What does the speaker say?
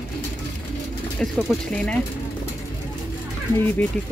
इसको कुछ लेना है मेरी बेटी को।